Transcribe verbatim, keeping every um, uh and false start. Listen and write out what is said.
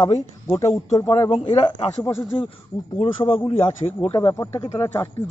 গোটা উত্তরপাড়া এবং এরা আশেপাশের যে পৌরসভাগুলি আছে, গোটা ব্যাপারটাকে তারা চারটি।